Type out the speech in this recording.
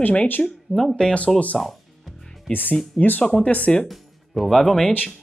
Simplesmente não tenha solução. E se isso acontecer, provavelmente